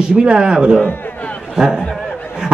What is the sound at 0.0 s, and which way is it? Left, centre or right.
A man's voice, centre.